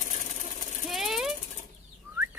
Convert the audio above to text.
He?